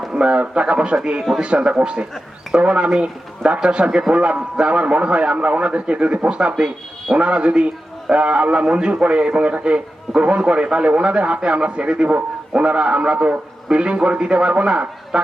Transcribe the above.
টাকা পয়সা দিয়ে এই প্রতিষ্ঠানটা করছে। তখন আমি ডাক্তার সাহেবকে বললাম যে আমার মনে হয় আমরা ওনাদেরকে যদি প্রস্তাব দিই, ওনারা যদি আল্লাহ মঞ্জুর করে এবং এটাকে গ্রহণ করে, তাহলে ওনাদের হাতে আমরা ছেড়ে দিব। ওনারা, আমরা তো বিল্ডিং করে দিতে পারবো না।